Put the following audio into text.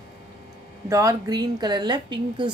Dark green கலரில் pink.